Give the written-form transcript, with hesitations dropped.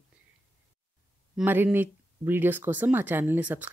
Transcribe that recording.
మరిన్ని వీడియోస్ కోసం మా ఛానల్ని సబ్స్క్రైబ్.